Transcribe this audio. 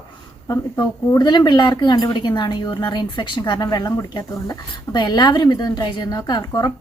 അപ്പം ഇപ്പോൾ കൂടുതലും പിള്ളേർക്ക് കണ്ടുപിടിക്കുന്നതാണ് യൂറിനറി ഇൻഫെക്ഷൻ, കാരണം വെള്ളം കുടിക്കാത്തതുകൊണ്ട്. അപ്പോൾ എല്ലാവരും ഇതൊന്ന് ട്രൈ ചെയ്ത് നോക്കുക. അവർക്ക്.